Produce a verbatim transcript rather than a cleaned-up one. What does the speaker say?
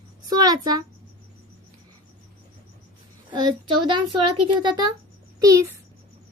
सोळाचा. चौदा आणि सोळा किती होतात? तीस.